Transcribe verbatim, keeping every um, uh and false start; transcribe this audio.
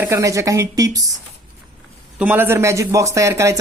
करण्याच्या काही टिप्स. तुम्हाला जर मॅजिक बॉक्स तयार करायचा.